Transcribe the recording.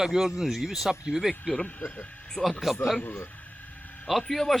Gördüğünüz gibi sap gibi bekliyorum. Suat Kaptan atıyor